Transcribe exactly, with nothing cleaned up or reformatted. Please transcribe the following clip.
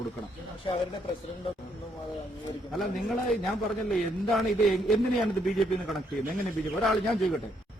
കൊടുക്കണം. പക്ഷെ അവരുടെ പ്രസിഡന്റ് ഒന്നും അത് അംഗീകരിക്കുന്നു. അല്ല, നിങ്ങൾ ഞാൻ പറഞ്ഞല്ലോ, എന്താണ് ഇത്, എന്തിനാണ് ഇത് B J P connect ചെയ്യുന്നത്? എങ്ങനെ B J P? ഒരാൾ, ഞാൻ ചോദിക്കട്ടെ.